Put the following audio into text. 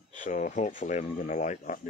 So hopefully I'm going to like that.